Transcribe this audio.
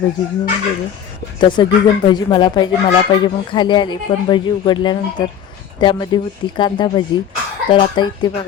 भजी घेऊन गेले. तर सगळीजण भजी मला पाहिजे, मला पाहिजे म्हणून खाली आले, पण भजी उघडल्यानंतर त्यामध्ये होती कांदा भजी. तर आता इथे बघा.